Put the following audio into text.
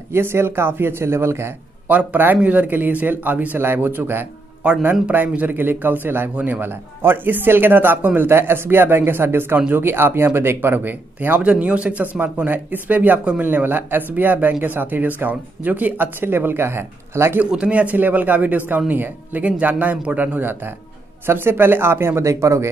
ये सेल काफ़ी अच्छे लेवल का है और प्राइम यूजर के लिए सेल अभी से लाइव हो चुका है और non prime user के लिए कल से लाइव होने वाला है। और इस सेल के अंदर आपको मिलता है SBI bank के साथ डिस्काउंट, जो कि आप यहाँ पे देख पाओगे। तो यहाँ पर जो नियो 6 स्मार्टफोन है इस पे भी आपको मिलने वाला है SBI bank के साथ ही डिस्काउंट, जो कि अच्छे लेवल का है। हालांकि उतने अच्छे लेवल का भी डिस्काउंट नहीं है, लेकिन जानना इंपॉर्टेंट हो जाता है। सबसे पहले आप यहाँ पर देख पाओगे।